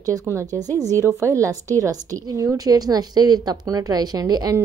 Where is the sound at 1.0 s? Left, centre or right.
Right.